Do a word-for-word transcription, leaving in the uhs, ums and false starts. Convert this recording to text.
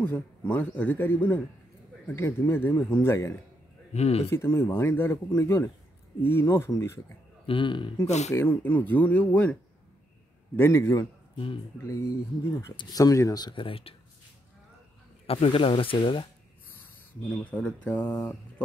શું છે, માણસ અધિકારી બને ને એટલે ધીમે ધીમે સમજાય એને. પછી તમે વાણી દ્વારા કોકને જો ને એ ન સમજી શકે. શું કામ કે એનું એનું જીવન એવું હોય ને, દૈનિક જીવન, એટલે એ સમજી ન શકે. સમજી ન શકે, રાઈટ. આપણે કેટલા વર્ષ છે દાદા? મને સરસ.